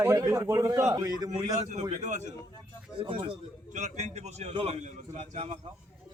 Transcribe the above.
চলো টেন্টে বসে চলো চা মা খাও।